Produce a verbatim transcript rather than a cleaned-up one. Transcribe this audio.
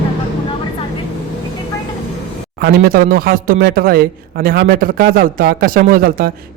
कुणावर चालवेल हे डिपेंड. आणि मित्रांनो, हाच तो मॅटर आहे. आणि हा मॅटर का झालता, कशामुळे झालता?